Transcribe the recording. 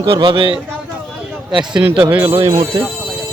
ভয়ঙ্করভাবে অ্যাক্সিডেন্টটা হয়ে গেল এই মুহূর্তে।